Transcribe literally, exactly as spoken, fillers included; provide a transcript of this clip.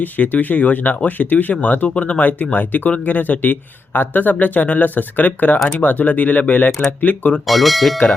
शेतीविषयी योजना व शेतीविषयी महत्त्वपूर्ण माहिती माहिती करून घेण्यासाठी आत्ताच आपल्या चॅनलला सबस्क्राईब करा आणि बाजूला दिलेल्या बेल आयकॉनला क्लिक करून ऑलवर सेट करा.